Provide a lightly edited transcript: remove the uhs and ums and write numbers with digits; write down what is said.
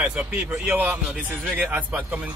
Alright, so people, here what now. This is Reggae Hotspot coming.